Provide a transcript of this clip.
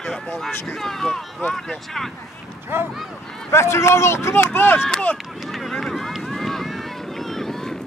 Get that ball in the scoop. Go, go, go. Better Oral, come on boys, come on!